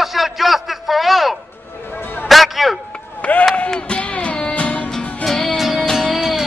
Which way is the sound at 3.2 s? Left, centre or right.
Left.